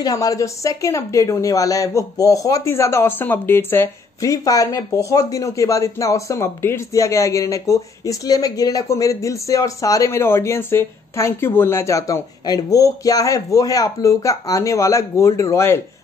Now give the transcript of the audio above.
फिर हमारा जो सेकंड अपडेट होने वाला है वो बहुत ही ज़्यादा ऑसम अपडेट्स है। फ्री फायर में बहुत दिनों के बाद इतना ऑसम अपडेट्स दिया गया है गरेना को, इसलिए मैं गरेना को मेरे दिल से और सारे मेरे ऑडियंस से thank you बोलना चाहता हूँ। एंड वो क्या है, वो है आप लोगों का आने वाला गोल्ड रॉयल।